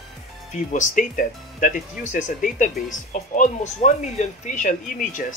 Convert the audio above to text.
Phoebus stated that it uses a database of almost 1 million facial images.